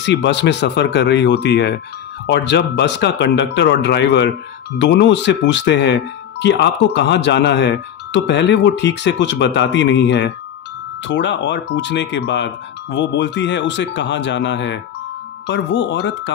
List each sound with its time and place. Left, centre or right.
0.0 s speech: left